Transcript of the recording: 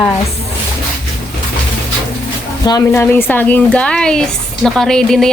Marami naming saging, guys. Naka-ready na.